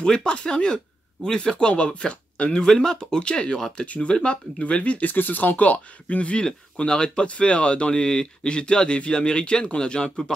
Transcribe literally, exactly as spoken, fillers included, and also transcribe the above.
Pourrez pas faire mieux. Vous voulez faire quoi? On va faire une nouvelle map? Ok, il y aura peut-être une nouvelle map, une nouvelle ville. Est-ce que ce sera encore une ville qu'on n'arrête pas de faire dans les, les G T A, des villes américaines qu'on a déjà un peu partout?